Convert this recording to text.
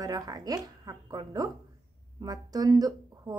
ಬರೋ ಹಾಗೆ ಹಾಕ್ಕೊಂಡು ಮತ್ತೊಂದು.